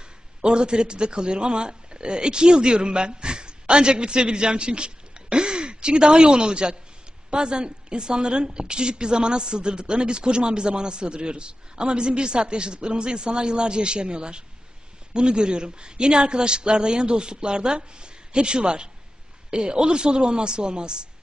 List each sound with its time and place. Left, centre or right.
0.4 s a man's voice: right